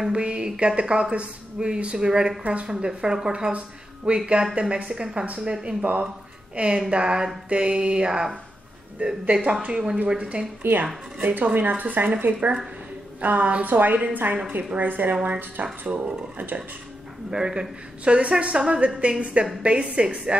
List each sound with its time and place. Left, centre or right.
0.1 s a man's voice: right
9.3 s a man's voice: right
10.6 s speech: right
13.7 s speech: right
15.9 s speech: right
17.3 s a man's voice: centre